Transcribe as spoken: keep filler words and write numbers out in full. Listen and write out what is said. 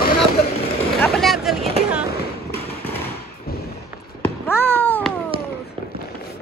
अपने आप जल गई थी। हाँ वाह।